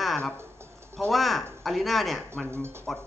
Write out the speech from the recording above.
ครับ เพราะว่า Arena เนี่ยมันอด